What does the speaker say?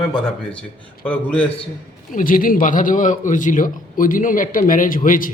বাধা পেয়েছে, ওরা ঘুরে এসছে। যেদিন বাধা দেওয়া হয়েছিল ওই দিনও একটা ম্যারেজ হয়েছে।